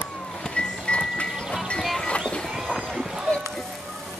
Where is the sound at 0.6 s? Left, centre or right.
Left.